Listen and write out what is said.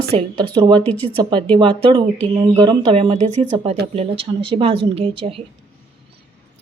असेल तर सुरुवातीची चपाती वातड होती, म्हणून गरम तव्यामध्येच ही चपाती आपल्याला छान अशी भाजून घ्यायची आहे.